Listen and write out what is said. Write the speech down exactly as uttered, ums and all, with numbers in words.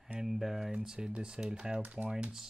And uh, inside this I'll have points.